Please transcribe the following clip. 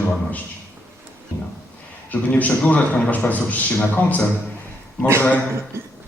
Działalności. Żeby nie przedłużać, ponieważ Państwo przyszli na koncert, może.